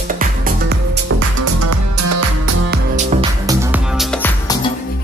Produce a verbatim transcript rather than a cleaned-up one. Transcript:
(no speech)